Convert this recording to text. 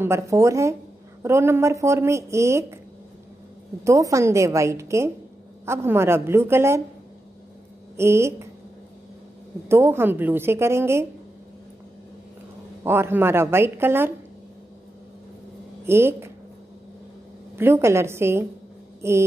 Number 4 है। रो number 4 में 1, 2 फंदे वाइट के। अब हमारा ब्लू कलर 1, 2 हम ब्लू से करेंगे और हमारा white colour 1 blue colour से।